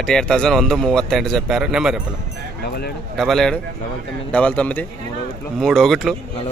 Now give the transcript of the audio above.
38,000, 138 చెప్పారు. నెంబర్ చెప్పండి. 77. 77. 99. 99. 3 1. 3 1.